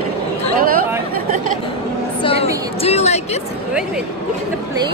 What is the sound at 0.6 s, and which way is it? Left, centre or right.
Speech, right.